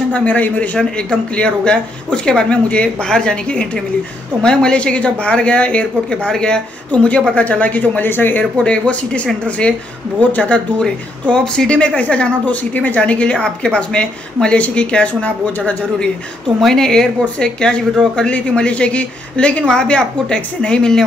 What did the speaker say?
था मेरा इमिग्रेशन एकदम क्लियर हो गया। उसके बाद में मुझे बाहर जाने की एंट्री मिली। तो मैं मलेशिया के जब बाहर गया, एयरपोर्ट के बाहर गया, तो मुझे पता चला कि जो मलेशिया का एयरपोर्ट है वो सिटी सेंटर से बहुत ज़्यादा दूर है। तो अब सिटी में कैसा जाना, तो सिटी में जाने के लिए आपके पास में मलेशिया की कैश होना बहुत ज़्यादा ज़रूरी है। तो मैंने एयरपोर्ट से कैश विड्रॉ कर ली थी मलेशिया की, लेकिन वहाँ पर आपको टैक्सी नहीं मिलने।